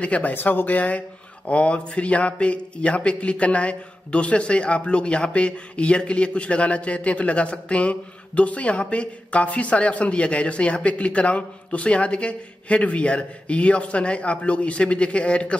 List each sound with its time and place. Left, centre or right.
0.2 s a man's voice: left